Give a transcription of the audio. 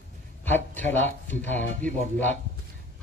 พัชระสุธาพิมลลักษณ์